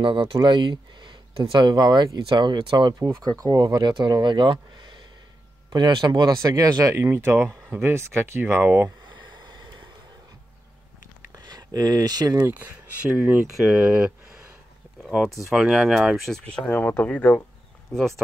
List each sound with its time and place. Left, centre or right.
0.0 s speech: right
3.3 s speech: right
5.7 s speech: right
6.4 s speech: right
8.6 s speech: right
9.0 s a sound: right
11.3 s speech: right
12.4 s speech: right
13.5 s speech: centre
13.8 s speech: right
15.2 s speech: centre
16.3 s speech: centre
16.6 s speech: left
17.9 s speech: centre